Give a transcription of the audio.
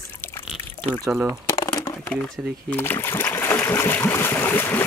তো চলো কি রয়েছে দেখি।